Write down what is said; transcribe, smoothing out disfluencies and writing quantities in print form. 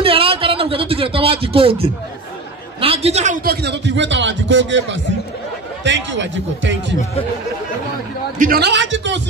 Nĩ arakara na uga tũtigete Wanjikũ ũngĩ. Na nginya hau twakinya tũtigwĩta Wanjikũ ũngĩ basi. Thank you, Wanjikũ, thank you. Nginya ona Wanjikũ.